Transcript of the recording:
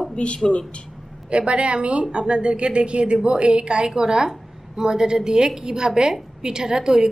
20 minute. এবারে আমি আপনাদেরকে দেখিয়ে দেব এই কাই করা ময়দাটা দিয়ে কিভাবে পিঠাটা তৈরি।